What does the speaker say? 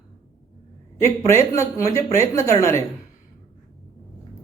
एक प्रयत्न, म्हणजे प्रयत्न करणार आहे.